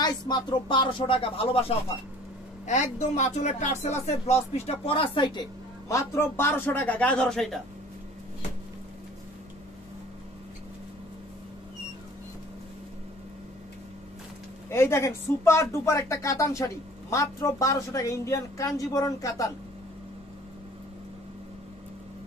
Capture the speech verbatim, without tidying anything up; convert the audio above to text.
Price মাত্র বারোশো টাকা, ভালোবাসা অফার। একদম আঁচলের টার্সেল আছে, ব্লাউজ পিসটা পরার সাইটে, মাত্র বারোশো টাকা। গায়ে ধরো শাড়িটা। এই দেখেন সুপার ডুপার একটা কাতান শাড়ি, মাত্র বারোশো টাকা, ইন্ডিয়ান কাঞ্জিবরণ কাতান।